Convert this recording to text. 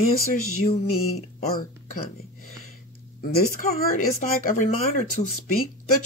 Answers you need are coming. This card is like a reminder to speak the